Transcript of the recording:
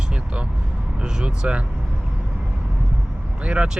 To rzucę. No i raczej.